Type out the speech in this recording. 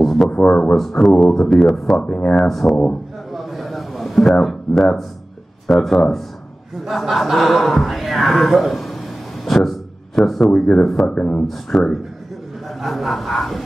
Before it was cool to be a fucking asshole. That's us. Just so we get it fucking straight.